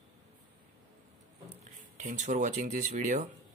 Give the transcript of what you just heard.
Thanks for watching this video.